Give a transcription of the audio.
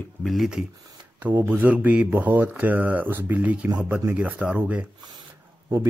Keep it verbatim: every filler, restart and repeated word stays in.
बिल्ली थी। तो वो बुज़ुर्ग भी बहुत उस बिल्ली की मोहब्बत में गिरफ़्तार हो गए। वो।